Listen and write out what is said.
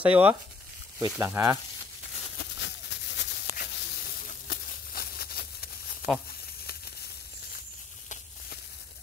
Sa'yo ah. Wait lang ha. Oh.